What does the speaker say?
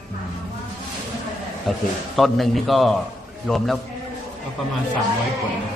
ก็คือต้นหนึ่งนี่ก็รวมแล้ว ก็ประมาณ 300 ผลนะ